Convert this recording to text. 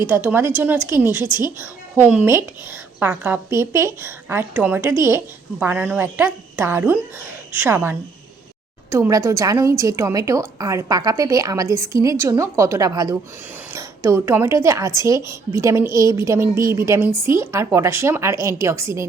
তা তোমাদের জন্য আজকে নিয়ে এসেছি হোমমেড পাকা পেঁপে আর টমেটো দিয়ে বানানো একটা দারুণ সাবান। তোমরা তো জানোই যে টমেটো আর পাকা পেঁপে আমাদের স্কিনের জন্য কতটা ভালো। তো টমেটোতে আছে vitamin A, vitamin B, vitamin C R potassium R antioxidant.